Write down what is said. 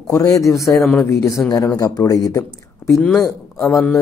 കുറേ ദിവസമായി നമ്മൾ വീഡിയോസും കാര്യങ്ങളൊക്കെ അപ്ലോഡ് ചെയ്തിട്ട്. അപ്പോൾ ഇന്ന് വന്ന.